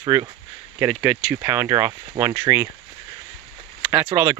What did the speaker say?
Fruit. Get a good 2-pounder off one tree. That's what all the